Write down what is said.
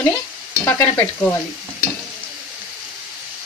పక్కన పెట్టుకోవాలి.